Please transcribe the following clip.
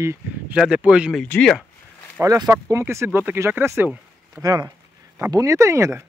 Já depois de meio-dia, olha só como que esse broto aqui já cresceu. Tá vendo? Tá bonito ainda.